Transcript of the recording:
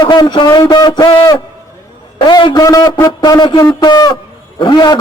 রকম শহীদ হয়েছে, এই গণ অভ্যুত্থানে কিন্তু রিয়া।